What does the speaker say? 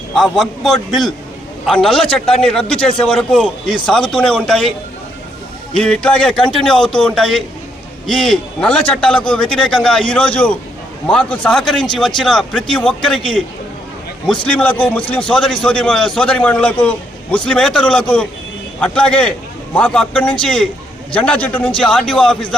ఆ వక్ఫ్ board bill, ఆ నల్ల చట్టాన్ని రద్దు చేసే వరకు ఈ సాగుతూనే ఉంటాయి. ఇవి ఇట్లాగే కంటిన్యూ అవుతూ ఉంటాయి. ఈ నల్ల చట్టాలకు వ్యతిరేకంగా ఈరోజు మాకు సహకరించి వచ్చిన ప్రతి ఒక్కరికి, ముస్లింలకు, ముస్లిం సోదరి సోదరిమణులకు, ముస్లిమేతరులకు, అట్లాగే మాకు అక్కడి నుంచి జెండా చెట్టు నుంచి ఆర్డీఓ ఆఫీస్.